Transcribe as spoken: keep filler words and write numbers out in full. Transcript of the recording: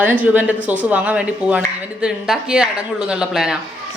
പതിനഞ്ച് രൂപേന്റെ സോസ് വാങ്ങാൻ വേണ്ടി പോവാണ്. ഇവനിത് ഉണ്ടാക്കിയേ അടങ്ങുള്ളൂ എന്നുള്ള പ്ലാനാ.